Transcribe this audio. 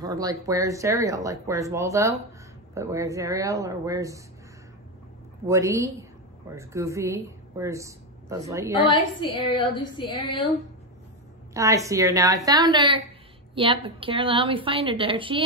Or like, where's Ariel? Like, where's Waldo? But where's Ariel? Or where's Woody? Where's Goofy? Where's Buzz Lightyear? Oh, I see Ariel. Do you see Ariel? I see her now. I found her. Yep, Carolyn helped me find her. There she